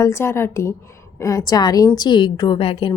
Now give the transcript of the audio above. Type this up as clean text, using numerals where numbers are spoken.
চারাটি 4 ইঞ্চি grow ব্যাগের।